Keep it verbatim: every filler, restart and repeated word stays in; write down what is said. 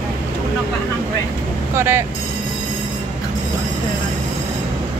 Not that hungry. Got it.